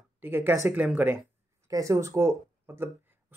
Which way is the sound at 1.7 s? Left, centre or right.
Right.